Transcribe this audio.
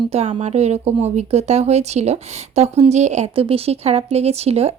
তো আমারও এরকম অভিজ্ঞতা হয়েছিল, তখন যে এত বেশি খারাপ লেগেছিল।